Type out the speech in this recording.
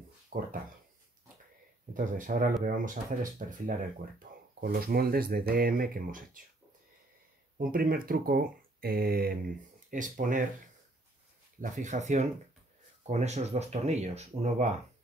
cortado. Entonces ahora lo que vamos a hacer es perfilar el cuerpo con los moldes de DM que hemos hecho. Un primer truco es poner la fijación con esos dos tornillos. Uno va